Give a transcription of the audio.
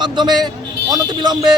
মাধ্যমে অনতিবিলম্বে।